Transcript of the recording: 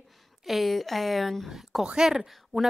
coger una